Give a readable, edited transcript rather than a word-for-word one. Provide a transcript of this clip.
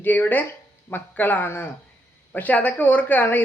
ഇന്ത്യയുടെ മക്കളാണ്. പക്ഷെ അതൊക്കെ ഓർക്കുകയാണ്.